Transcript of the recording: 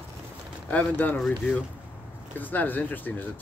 I haven't done a review because it's not as interesting as a